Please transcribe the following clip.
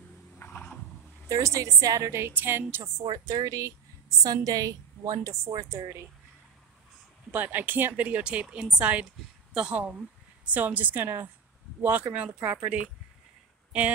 Thursday to Saturday, 10 to 4:30, Sunday, 1 to 4:30. But I can't videotape inside the home, so I'm just gonna walk around the property. And